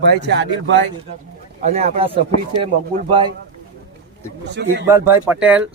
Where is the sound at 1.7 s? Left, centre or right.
Right.